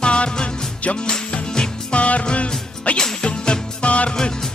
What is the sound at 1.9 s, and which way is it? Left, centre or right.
Music, left.